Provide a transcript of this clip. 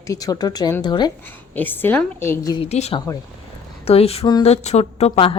একটি ছোট ট্রেন ধরে এসেছিলাম এই গিরিডি শহরে। তো এই সুন্দর ছোট্ট পাহাড়।